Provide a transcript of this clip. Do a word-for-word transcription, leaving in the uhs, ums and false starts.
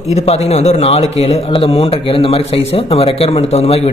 இது பார்த்தீங்கன்னா வந்து ஒரு நாலு கேழு அல்லது மூன்றரை கேழு இந்த மாதிரி சைஸு நம்ம ரெக்குயர்மெண்ட் தகுந்த மாதிரி.